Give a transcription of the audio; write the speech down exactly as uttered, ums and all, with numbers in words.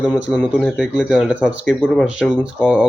তোমরা চ্যানেল নতুন হয়ে থাকলে চ্যানেলটা সাবস্ক্রাইব করে পাশে।